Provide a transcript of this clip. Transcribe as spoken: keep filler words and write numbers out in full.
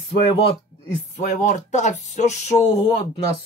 Своего, из своего рта все что угодно.